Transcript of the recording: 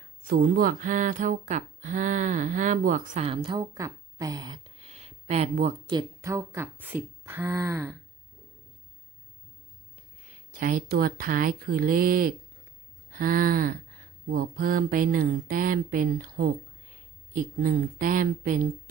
0บวก5เท่ากับ5 5บวก3เท่ากับ8 8บวก7เท่ากับ15ใช้ตัวท้ายคือเลข5บวกเพิ่มไป1แต้มเป็น6อีก1แต้มเป็น